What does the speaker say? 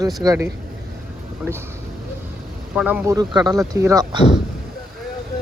Service ಗಾಡಿ ನೋಡಿ, ಪಣಂಬೂರು ಕಡಲ ತೀರ.